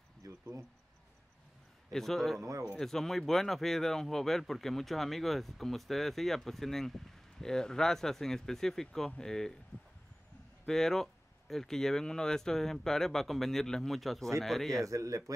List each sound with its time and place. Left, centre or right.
0.2 s a sound: right
1.9 s speech: centre
2.4 s speech: right
2.8 s speech: centre
10.6 s speech: centre
14.9 s a man's voice: right